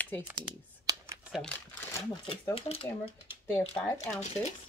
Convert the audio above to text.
Tasteez. So I'm gonna taste those on camera. They're 5 ounces.